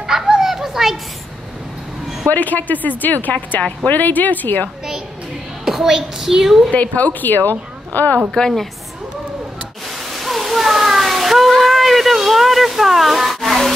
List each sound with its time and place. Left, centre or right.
0.0 s children playing: centre
2.2 s a woman's voice: left
5.7 s a woman's voice: centre
6.7 s a woman's voice: left
9.8 s a sound: centre